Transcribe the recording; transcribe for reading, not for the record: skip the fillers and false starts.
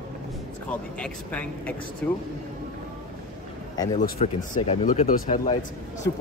It's called the XPeng X2, and it looks freaking sick. I mean, look at those headlights. Super.